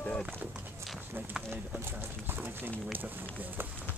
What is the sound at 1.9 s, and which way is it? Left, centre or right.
Speech, right.